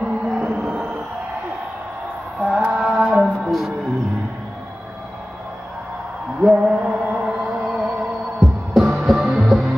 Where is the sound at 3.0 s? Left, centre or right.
Centre.